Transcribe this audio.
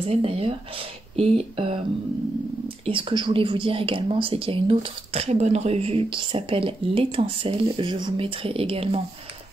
D'ailleurs. Et ce que je voulais vous dire également, c'est qu'il y a une autre très bonne revue qui s'appelle L'Étincelle. Je vous mettrai également